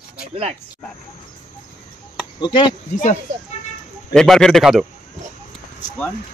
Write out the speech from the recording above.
Relax. Back. Okay? जी sir. एक बार फिर दिखा दो। 1।